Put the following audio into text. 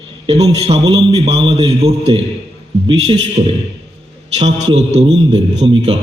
এবং স্বাবলম্বী বাংলাদেশ গড়তে বিশেষ করে ছাত্র ও তরুণদের ভূমিকা।